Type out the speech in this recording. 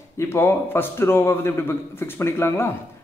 இப்போது ஃபஸ்ட்டு ரோவை வந்து இப்படி ஃபிக்ஸ் பண்ணிக்கலாங்களா?